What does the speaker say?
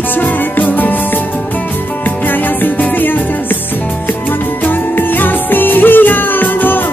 Charcos, playas y desiertos, montañas y llanos.